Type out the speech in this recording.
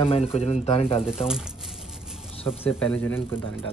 मैं इनको जो है दाने डाल देता हूँ। सबसे पहले जो है इनको दाने डाल।